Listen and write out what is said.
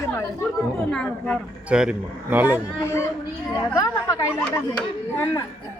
நாங்கள் போகிறோம். சரிம்மா, நல்லதும்மா. ஏதோ நம்ம கையில். ஆமாம்.